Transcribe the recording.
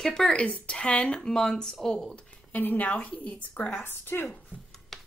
Kipper is 10 months old, and now he eats grass too.